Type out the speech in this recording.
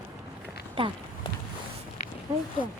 Так. Пойдем.